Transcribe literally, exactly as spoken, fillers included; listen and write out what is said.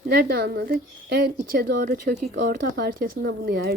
Nerede anladık? En içe doğru çökük orta parçasına bunu.